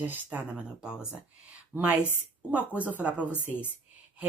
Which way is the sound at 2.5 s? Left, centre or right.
Right.